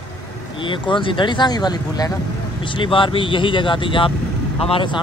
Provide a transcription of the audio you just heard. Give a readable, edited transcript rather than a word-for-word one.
ये कौन सी दड़ी सांगी वाली पुल है ना, पिछली बार भी यही जगह थी जहाँ हमारे सामने।